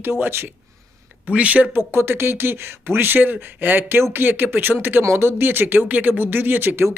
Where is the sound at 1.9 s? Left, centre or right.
Right.